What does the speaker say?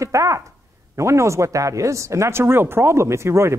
At that. No one knows what that is, and that's a real problem. If you write a